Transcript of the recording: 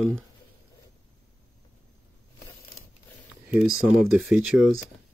Here's some of the features.